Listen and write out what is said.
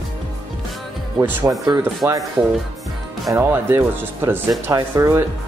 which went through the flagpole, and all I did was just put a zip tie through it.